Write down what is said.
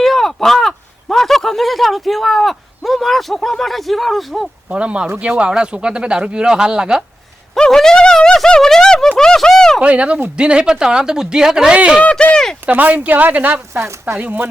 ભા, મારે તો ગમે તે દારૂ પીવા આવે, હું મારા છોકરા માટે જીવાડું છું. પણ મારું કેવું, આવડા છોકરા તમે દારૂ પીવડાવો હાલ લાગે? પણ હોલી આવે છે, હોલી મોકલો છો. પણ એના તો બુદ્ધિ નહીં, પણ તમારા તો બુદ્ધિ હક નહીં. તમારે એમ કહેવાય કે ના, તારી ઉંમર.